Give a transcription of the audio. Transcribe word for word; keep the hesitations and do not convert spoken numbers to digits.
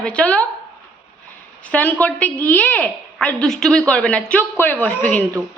চলো স্নান করতে গিয়ে আর দুষ্টুমি করবে না, চুপ করে বসবে কিন্তু।